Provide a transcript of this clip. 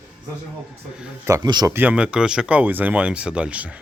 Зажигалку, кстати, Так, ну що, п'ємо ми, коротше, каву і займаємося далі.